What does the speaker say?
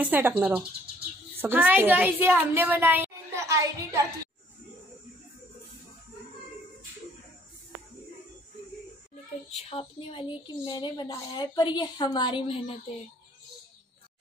नाही टाकणार आहोत सगळीच तयारी. हाय गाइस, ये हमने बनाई आईडी टाकी लेकर छापने वाली है कि मैंने बनाया है, पर ये हमारी मेहनत है।